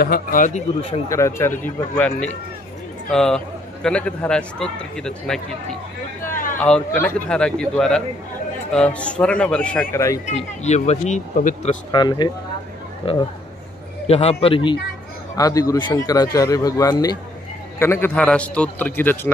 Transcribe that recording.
यहाँ आदि गुरु शंकराचार्य जी भगवान ने कनकधारा स्तोत्र की रचना की थी और कनकधारा के द्वारा स्वर्ण वर्षा कराई थी। ये वही पवित्र स्थान है। यहाँ पर ही आदि गुरु शंकराचार्य भगवान ने कनकधारा स्तोत्र की रचना।